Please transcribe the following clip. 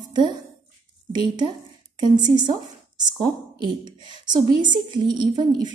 The data consists of score 8. So basically, even if